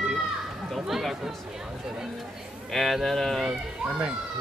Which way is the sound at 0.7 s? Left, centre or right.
Centre.